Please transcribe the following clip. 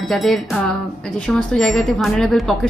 যাদের যে সমস্ত জায়গাতে ভালনারেবল পকেট।